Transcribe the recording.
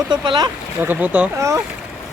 Ito pala. O, kaputo. Oo.